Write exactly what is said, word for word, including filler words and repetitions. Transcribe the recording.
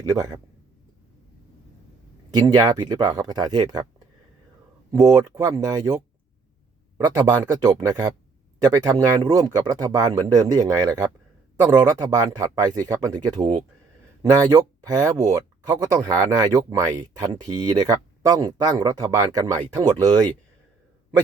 หรือเปล่าครับ กินยาผิดหรือเปล่าครับคทาเทพครับ โหวตคว่ำนายก รัฐบาลก็จบนะครับ จะไปทำงานร่วมกับรัฐบาลเหมือนเดิมได้ยังไงล่ะครับ ต้องรอรัฐบาลถัดไปสิครับมันถึงจะถูก นายกแพ้โหวตเขาก็ต้องหานายกใหม่ทันทีนะครับ ต้องตั้งรัฐบาลกันใหม่ทั้งหมดเลย